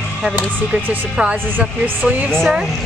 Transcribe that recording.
Have any secrets or surprises up your sleeve, sir?